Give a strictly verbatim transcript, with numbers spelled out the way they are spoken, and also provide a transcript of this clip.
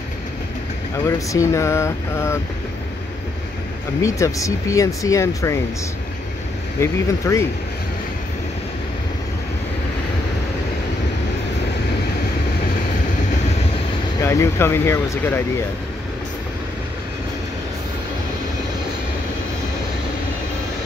I would have seen uh, uh, a meet of C P and C N trains, maybe even three. Yeah, I knew coming here was a good idea.